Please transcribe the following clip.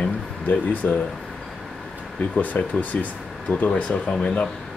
There is a leukocytosis, total white cell count went up.